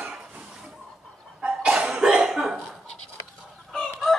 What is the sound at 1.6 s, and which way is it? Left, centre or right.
Cough, centre.